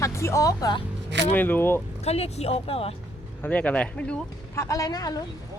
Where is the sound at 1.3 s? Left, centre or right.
Left.